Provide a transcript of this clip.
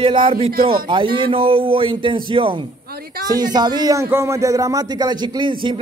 El árbitro, ahí no hubo intención. Si sabían cómo es de dramática la Chiclín, simple.